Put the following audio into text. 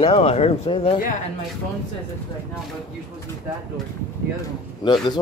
Now I heard him say that. Yeah, and my phone says it's right now, but you're supposed to use that door, the other one. No, this one.